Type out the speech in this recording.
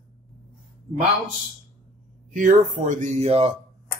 Mounts here for the